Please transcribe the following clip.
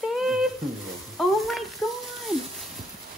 Babe! Oh my God!